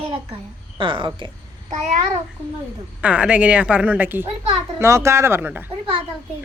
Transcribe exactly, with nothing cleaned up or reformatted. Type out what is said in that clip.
ഏലക്കായ. ആ, ഓക്കെ. തയ്യാറാക്കുന്ന വിധം. ആ, അതെങ്ങനെയാ പറഞ്ഞുണ്ടാക്കി? ഒരു പാത്രത്തിൽ നോക്കാതെ പറഞ്ഞുണ്ടാ. ഒരു പാത്രത്തിൽ.